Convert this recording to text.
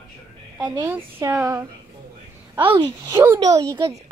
I think so. Oh, you know, you could.